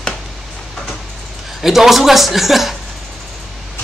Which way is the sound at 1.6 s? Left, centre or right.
Centre.